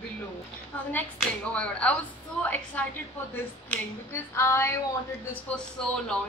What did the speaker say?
Below. Now the next thing, oh my god, I was so excited for this thing because I wanted this for so long.